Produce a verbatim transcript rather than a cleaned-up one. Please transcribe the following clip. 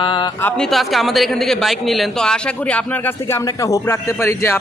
আপনি তো আজকে আমাদের এখান থেকে বাইক নিলেন, তো আশা করি আপনার কাছ থেকে আমরা একটা হোপ রাখতে পারি যে।